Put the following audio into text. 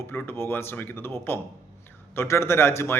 യൂറോപ്പിലോട്ട് പോകാൻ ശ്രമിക്കുന്നതും ഒപ്പം തൊട്ടടുത്ത രാജ്യമായ